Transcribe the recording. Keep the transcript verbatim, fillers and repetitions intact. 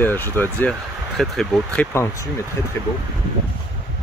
Je dois dire, très très beau, très pentu, mais très très beau.